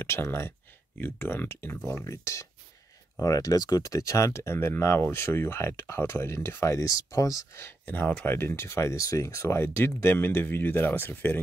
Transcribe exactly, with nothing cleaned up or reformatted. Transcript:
Trend line, you don't involve it. All right, let's go to the chart, and then now I'll show you how to, how to identify this pause and how to identify the swing. So I did them in the video that I was referring.